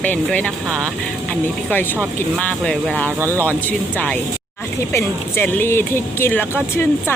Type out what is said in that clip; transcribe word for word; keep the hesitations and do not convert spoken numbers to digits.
เป็นด้วยนะคะ อันนี้พี่ก้อยชอบกินมากเลยเวลาร้อนๆชื่นใจ ที่เป็นเจลลี่ที่กินแล้วก็ชื่นใจ